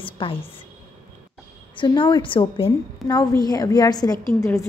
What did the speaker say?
Spice. So now it's open. Now we are selecting the